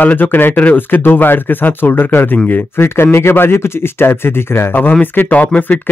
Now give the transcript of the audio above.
वाला जो कनेक्टर है उसके दो वायर के साथ सोल्डर कर देंगे। फिट करने के बाद ये कुछ इस टाइप से दिख रहा है। अब हम इसके टॉप में फिट